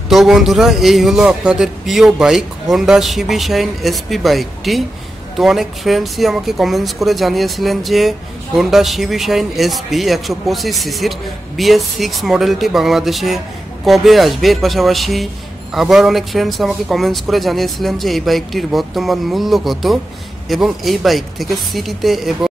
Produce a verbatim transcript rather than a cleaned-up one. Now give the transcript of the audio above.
তো বন্ধুরা, এই হলো আপনাদের প্রিয় bike Honda CB Shine SP বাইকটি। তো অনেক ফ্রেন্ডসই আমাকে কমেন্টস করে জানিয়েছিলেন যে হোন্ডা CB shine SP একশো পঁচিশ সিসির বিএস সিক্স মডেলটি বাংলাদেশে কবে আসবে। এর পাশাপাশি আবার অনেক ফ্রেন্ডস আমাকে কমেন্টস করে জানিয়েছিলেন যে এই বাইকটির বর্তমান মূল্য কত এবং এই বাইক থেকে সিটিতে এবং